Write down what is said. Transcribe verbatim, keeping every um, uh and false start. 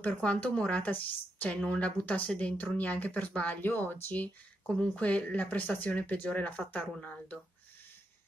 Per quanto Morata si- cioè, non la buttasse dentro neanche per sbaglio oggi, comunque la prestazione peggiore l'ha fatta Ronaldo.